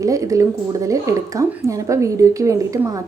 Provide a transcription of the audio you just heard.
ഇതിലും കൂടുതൽ എടുക്കാം. ഞാനിപ്പോൾ വീഡിയോയ്ക്ക് വേണ്ടിയിട്ട് മാത്രം.